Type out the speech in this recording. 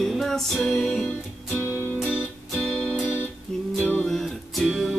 Can I say? You know that I do.